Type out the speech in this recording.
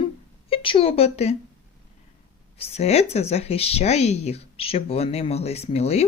і чоботи. Все це захищає їх, щоб вони могли сміливо.